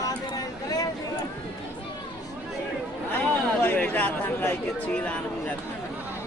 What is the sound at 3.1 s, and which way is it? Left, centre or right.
Speech, left.